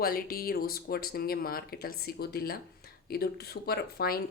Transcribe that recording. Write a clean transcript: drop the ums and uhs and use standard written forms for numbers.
Quality rose quartz ನಿಮಗೆ ಮಾರ್ಕೆಟಲ್ಲಿ ಸಿಗೋದಿಲ್ಲ. ಇದು ಸೂಪರ್ ಫೈನ್.